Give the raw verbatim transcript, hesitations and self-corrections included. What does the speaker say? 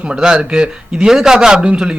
மட்டும் தான் இருக்கு. இது எதுக்காக அப்படின்னு சொல்லி.